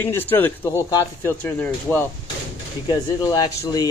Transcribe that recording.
You can just throw the whole coffee filter in there as well, because it'll actually